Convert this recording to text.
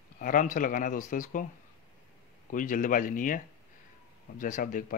आराम से लगाना है दोस्तों इसको, कोई जल्दबाजी नहीं है। अब जैसा आप देख पा